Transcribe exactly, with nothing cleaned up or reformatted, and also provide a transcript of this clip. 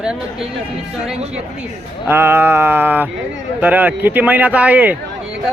तेवीस वीस चौऱ्याऐंशी एकतीस. आ, तर किती महिन्याचा आहे?